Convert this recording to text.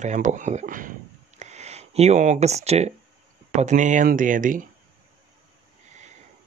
പറയാൻ പോകുന്നത്. ഈ ഓഗസ്റ്റ് 17-ാം തീയതി.